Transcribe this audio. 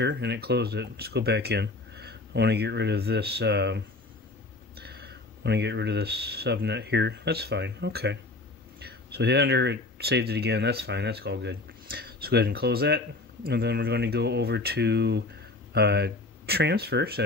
And it closed it. Let's go back in. I want to get rid of this. I want to get rid of this subnet here. That's fine. Okay. So hit enter, it saved it again. That's fine. That's all good. So go ahead and close that. And then we're going to go over to transfer.